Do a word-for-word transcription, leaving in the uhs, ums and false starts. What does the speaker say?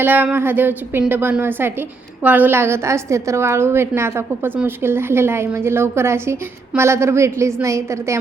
त्याला महादेवाची पिंड बनवण्यासाठी वाळू लागत असते, तर वाळू भेटणं आता खूपच मुश्किल झालेलं आहे. म्हणजे लवकर अशी मला तर भेटलीच नाही, तर त्या.